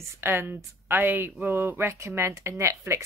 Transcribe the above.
And I will recommend a Netflix.